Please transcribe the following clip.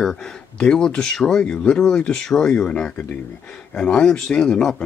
They will destroy you, literally destroy you in academia. And I am standing up.